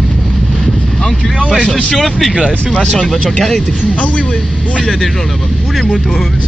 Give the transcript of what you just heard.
Enculé, ah ouais, je suis sur le flic là. Pas sur une voiture carrée, t'es fou. Ah oui, ouais. Oh, il y a des gens là-bas. Où les motos?